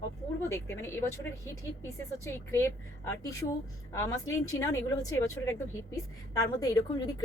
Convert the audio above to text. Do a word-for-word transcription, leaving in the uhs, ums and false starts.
অপূর্ব দেখতে। মানে এবছরের hit hit pieces হচ্ছে এই crepe, tissue, muslin, chinon, এগুলো হচ্ছে এবছরের একদম হিট পিস। তার মধ্যে এরকম যদি।